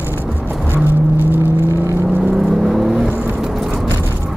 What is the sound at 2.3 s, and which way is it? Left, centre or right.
Vehicle, centre.